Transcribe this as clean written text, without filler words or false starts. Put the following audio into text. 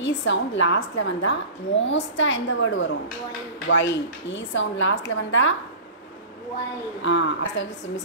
இ sound லாஸ்ட்ல வந்தா மோஸ்டா எந்த வேர்டு வரும்? ஒய். இ சவுண்ட் லாஸ்ட்ல வந்தா? ஆ, வந்து.